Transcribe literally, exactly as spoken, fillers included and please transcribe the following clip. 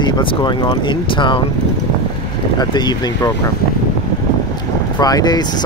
See what's going on in town at the evening program. Fridays is